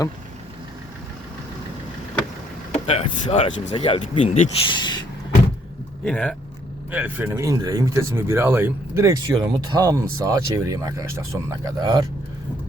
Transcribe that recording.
Evet, aracımıza geldik, bindik. Yine el frenimi indireyim, vitesimi bire alayım. Direksiyonumu tam sağa çevireyim arkadaşlar sonuna kadar.